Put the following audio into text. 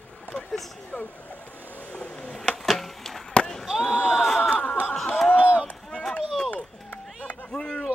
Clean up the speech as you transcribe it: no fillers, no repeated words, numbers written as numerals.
This is so... Oh! Brutal! Brutal!